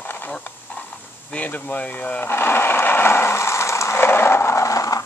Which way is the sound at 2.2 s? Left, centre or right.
Left.